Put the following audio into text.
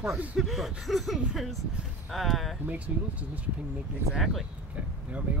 Of course, of course. There's Who makes noodles? Does Mr. Ping make noodles? Exactly. Okay. They don't make.